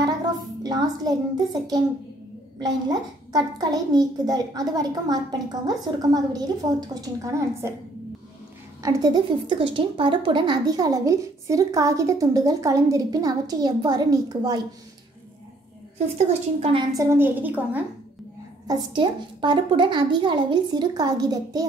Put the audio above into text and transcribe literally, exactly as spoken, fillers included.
Paragraph லாஸ்ட்லேருந்து second லைனில் கற்களை நீக்குதல் அது வரைக்கும் மார்க் பண்ணிக்கோங்க. சுருக்கமாக விடையளி ஃபோர்த் கொஸ்டினுக்கான ஆன்சர். அடுத்தது ஃபிஃப்த் கொஸ்டின், பருப்புடன் அதிக அளவில் சிறு காகித துண்டுகள் கலந்திருப்பின் அவற்றை எவ்வாறு நீக்குவாய்? ஃபிஃப்த் கொஸ்டினுக்கான ஆன்சர் வந்து எழுதிக்கோங்க. ஃபஸ்ட்டு, பருப்புடன் அதிக அளவில் சிறு காகிதத்தை